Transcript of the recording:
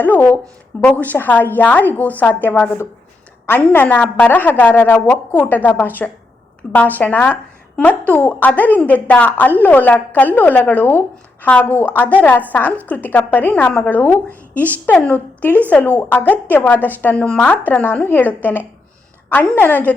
ಬಹುಶಃ ಯಾರಿಗೂ ಸಾಧ್ಯವಾಗದು. ಅಣ್ಣನ ಬರಹಗಾರರ ಒಕ್ಕೂಟದ ಭಾಷಣ ಮತ್ತು ಅದರಿಂದೆದ್ದ ಅಲ್ಲೋಲ ಕಲ್ಲೋಲಗಳು ಹಾಗೂ ಅದರ ಸಾಂಸ್ಕೃತಿಕ ಪರಿಣಾಮಗಳು ಇಷ್ಟನ್ನು ತಿಳಿಸಲು ಅಗತ್ಯವಾದಷ್ಟನ್ನು ಮಾತ್ರ ನಾನು ಹೇಳುತ್ತೇನೆ. ಅಣ್ಣನ ಜೊತೆ.